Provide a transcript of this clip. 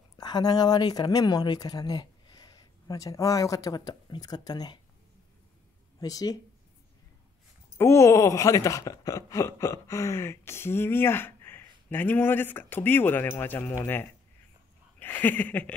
鼻が悪いから、目も悪いからね。まーちゃん、ああ、よかったよかった。見つかったね。おいしい？おお、跳ねた。君は何者ですか？飛び魚だね、まーちゃんもうね。